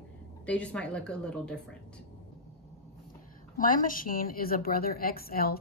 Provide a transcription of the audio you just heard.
They just might look a little different. My machine is a Brother XL.